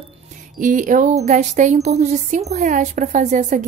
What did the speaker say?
E eu gastei em torno de R$ 5 para fazer essa.